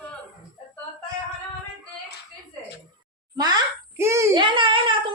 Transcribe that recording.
মা। কি? এ না, এ না।